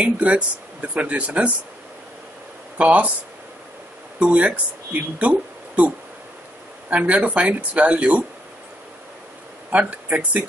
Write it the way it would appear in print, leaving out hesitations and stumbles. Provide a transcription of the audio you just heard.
2x differentiation is cos 2x into 2, and we have to find its value at x